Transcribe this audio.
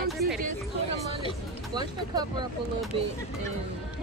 You just put them under, bunch the cover up a little bit and.